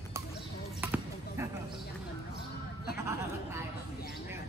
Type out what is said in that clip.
Mà nó khô con văn mình nó dán vô vàng.